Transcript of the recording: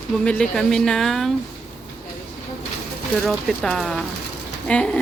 Bumili kami ng Tiropita.